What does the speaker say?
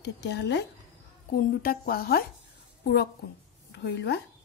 তেতিয়াহ'লে কোণ দুটাক কোৱা হয় পূৰক কোণ। ধৰি লোৱা।